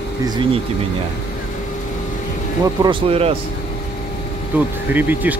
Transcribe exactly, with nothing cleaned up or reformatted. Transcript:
Извините меня. Вот в прошлый раз тут ребятишки.